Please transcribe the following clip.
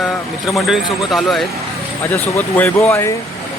मित्रमंडळींसोबत आलो आहेत. माझ्यासोबत वैभव आहे.